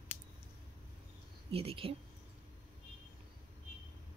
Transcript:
ये देखिए।